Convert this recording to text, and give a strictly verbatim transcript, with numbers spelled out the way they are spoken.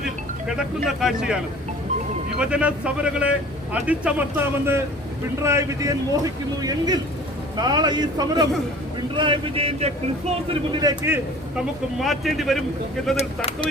കിടക്കുന്ന കാഴ്ചയാണ്. യുവജന സമരങ്ങളെ അടിച്ചമർത്താമെന്ന് പിണറായി വിജയൻ മോഹിക്കുന്നു എങ്കിൽ നാളെ ഈ സമരം പിണറായി വിജയന്റെ ക്ലിഫ് ഹൗസിന് മുന്നിലേക്ക് നമുക്ക് മാറ്റേണ്ടി വരും എന്നതിൽ തർക്കമില്ല.